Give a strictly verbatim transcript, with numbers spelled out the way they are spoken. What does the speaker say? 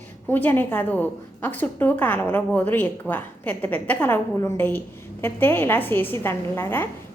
పూజ అనే కాదు, మాకు చుట్టూ కాలువలో బోదులు ఎక్కువ, పెద్ద పెద్ద కలవ పూలు ఉండేవి. తెస్తే ఇలా చేసి దండలాగా.